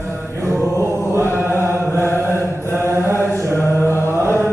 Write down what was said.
You.